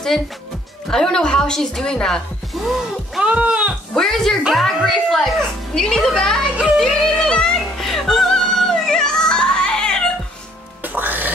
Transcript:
I don't know how she's doing that. Where's your gag reflex? Do you need the bag? Do you need the bag? Oh my god!